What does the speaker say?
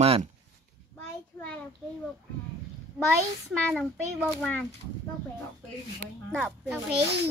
មាន 3ស្មើនឹង2បូក3ស្មើនឹង2បូកបានបូក2 12 12។